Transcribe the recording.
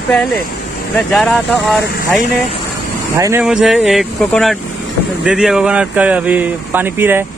पहले मैं जा रहा था और भाई ने मुझे एक कोकोनट दे दिया, कोकोनट का अभी पानी पी रहा है।